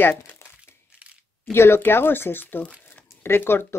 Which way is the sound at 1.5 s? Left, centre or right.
Left.